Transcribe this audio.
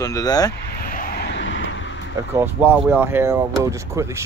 Under there. Of course, while we are here, I will just quickly